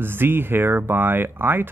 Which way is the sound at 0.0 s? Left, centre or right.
Right.